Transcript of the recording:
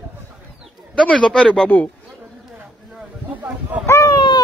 Tellement ils ont peur de Gbagbo.